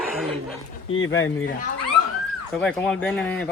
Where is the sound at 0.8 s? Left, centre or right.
Left.